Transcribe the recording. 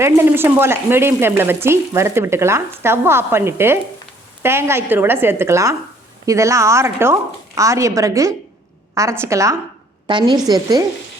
2 நிமிஷம் போல் மீடியம் ஃப்ளேமில் வச்சு வறுத்து விட்டுக்கலாம். ஸ்டவ் ஆஃப் பண்ணிவிட்டு தேங்காய் துருவலை சேர்த்துக்கலாம். இதெல்லாம் ஆறட்டும். ஆறிய பிறகு அரைச்சிக்கலாம். தண்ணீர் சேர்த்து.